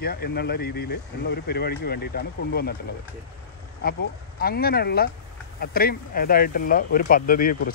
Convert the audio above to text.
എന്നുള്ള രീതിയിൽ ഉള്ള ഒരു പരിപാടിക്ക് വേണ്ടിയിട്ടാണ് കൊണ്ടുവന്നിട്ടുള്ളത്. അപ്പോൾ അങ്ങനെയുള്ള അത്രയും ഇതായിട്ടുള്ള ഒരു പദ്ധതിയെക്കുറിച്ച്.